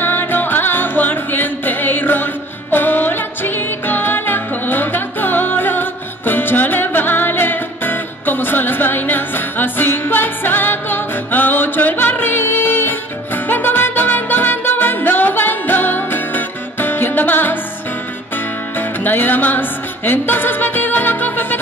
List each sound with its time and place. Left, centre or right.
0.0 s music: left
18.8 s music: left